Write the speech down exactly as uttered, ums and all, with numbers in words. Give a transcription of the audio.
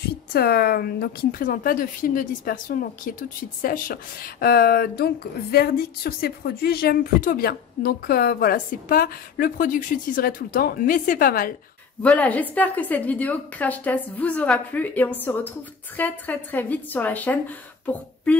Suite, euh, donc qui ne présente pas de film de dispersion, donc qui est tout de suite sèche. Euh, donc verdict sur ces produits, j'aime plutôt bien. Donc euh, voilà, c'est pas le produit que j'utiliserai tout le temps, mais c'est pas mal. Voilà, j'espère que cette vidéo crash test vous aura plu et on se retrouve très très très vite sur la chaîne pour plein